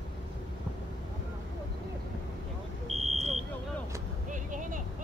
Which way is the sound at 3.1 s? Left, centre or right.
Right.